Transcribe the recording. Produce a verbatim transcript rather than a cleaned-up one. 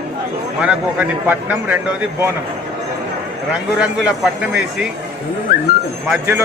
మనకు ఒకటి పట్నం, రెండోది బోనం. రంగురంగుల పట్నం వేసి మధ్యలో.